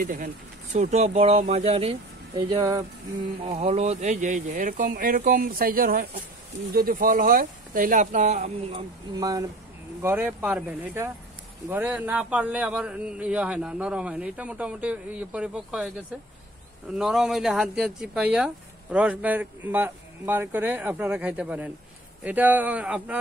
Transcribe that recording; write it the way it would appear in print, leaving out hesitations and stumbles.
দেখেন ছোট বড় মাঝারি, এই যে হলুদ, এই যে এরকম এরকম সাইজের হয় যদি ফল হয় তাহলে আপনার মানে ঘরে পারবেন। এটা ঘরে না পারলে আবার ইয়ে হয় না, নরম হয় না। এটা মোটামুটি পরিপক্ক হয়ে গেছে। নরম হইলে হাত দিয়ে চিপাইয়া রস বার করে আপনারা খাইতে পারেন। এটা আপনার।